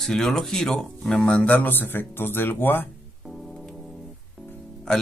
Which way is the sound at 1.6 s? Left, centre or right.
Left.